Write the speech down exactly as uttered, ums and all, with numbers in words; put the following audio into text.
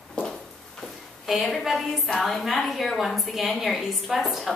Hey everybody, Sally and Maddie here once again, your East West.